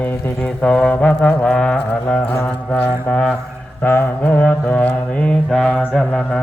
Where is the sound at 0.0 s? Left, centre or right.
Centre.